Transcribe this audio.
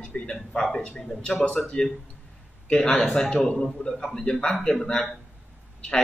ហ្នឹង file PHP ហ្នឹងចុះបើសិនជាគេអាច access ចូលក្នុង folder public យើងបានគេមិនអាចឆែក។